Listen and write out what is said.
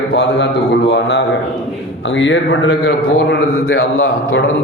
பாதுகாத்துக் கொள்வானாக. அங்கு ஏற்பட்டிருக்கிற போர் நிறுத்தத்தை அல்லாஹ் தொடர்ந்து.